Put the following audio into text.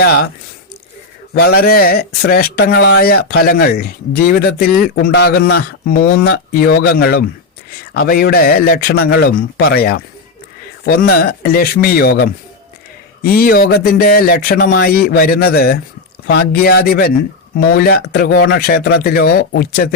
വളരെ ശ്രേഷ്ഠങ്ങളായ ഫലങ്ങൾ ജീവിതത്തിൽ ഉണ്ടാകുന്ന 3 യോഗങ്ങളും അവയുടെ ലക്ഷണങ്ങളും പറയാം. ഒന്ന്, ലക്ഷ്മി യോഗം. ഈ യോഗത്തിന്റെ ലക്ഷണമായി വരുന്നത് ഭാഗ്യാധിപൻ മൂല ത്രികോണ ക്ഷേത്രത്തിലോ ഉച്ചത്തിലോ.